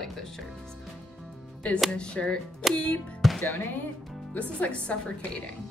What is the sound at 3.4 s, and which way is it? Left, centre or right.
Speech, left.